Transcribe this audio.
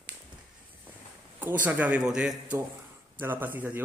Cosa vi avevo detto della partita di